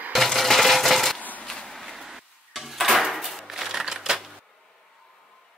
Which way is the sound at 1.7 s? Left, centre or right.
Centre.